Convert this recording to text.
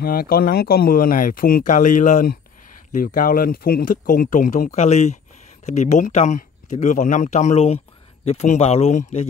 Có nắng có mưa này, phun kali lên, liều cao lên, phun công thức côn trùng trong kali. Thay vì 400 thì đưa vào 500 luôn, để phun vào luôn để.